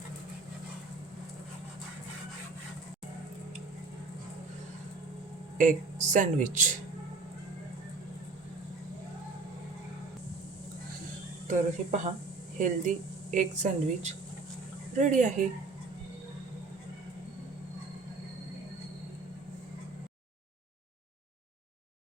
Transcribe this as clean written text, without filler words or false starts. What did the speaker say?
Egg sandwich. तर हे पहा, healthy egg sandwich ready आहे.